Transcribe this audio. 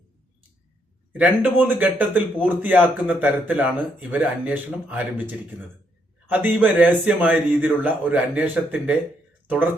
2-3 ഘട്ടത്തിൽ പൂർത്തിയാക്കുന്ന തരത്തിലാണ് ഇവർ അന്വേഷണം ആരംഭിച്ചിരിക്കുന്നത്. അതീവ രഹസ്യമായ രീതിയിലുള്ള ഒരു അന്വേഷണത്തിന്റെ തുടർ.